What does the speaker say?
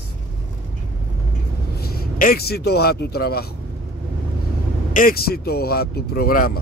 Éxitos a tu trabajo. Éxitos a tu programa.